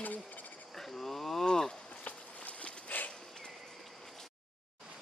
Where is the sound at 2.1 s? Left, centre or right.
Left.